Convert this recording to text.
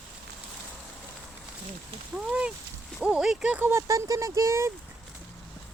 Ay, uy, kakawatan ka na gid.